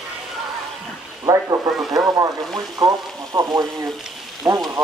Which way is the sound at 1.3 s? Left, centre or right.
Right.